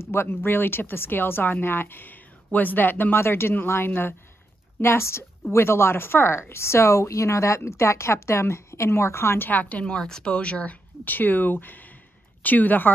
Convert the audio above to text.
What really tipped the scales on that was that the mother didn't line the nest with a lot of fur. So, you know, that kept them in more contact and more exposure to the